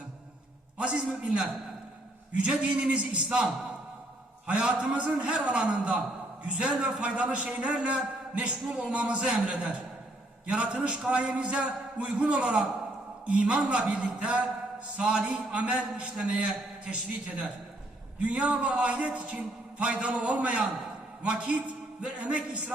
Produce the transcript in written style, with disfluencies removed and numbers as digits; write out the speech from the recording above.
Aziz müminler, yüce dinimiz İslam, hayatımızın her alanında güzel ve faydalı şeylerle meşgul olmamızı emreder. Yaratılış gayemize uygun olarak imanla birlikte salih amel işlemeye teşvik eder. Dünya ve ahiret için faydalı olmayan vakit ve emek israfı.